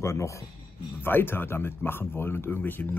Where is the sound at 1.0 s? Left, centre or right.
Left.